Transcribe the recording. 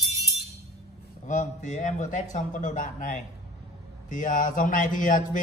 Vâng, thì em vừa test xong con đầu đạn này. Thì dòng này thì về.